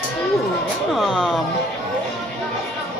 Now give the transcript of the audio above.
Ooh, yum.